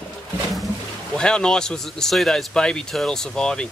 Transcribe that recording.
Well, how nice was it to see those baby turtles surviving?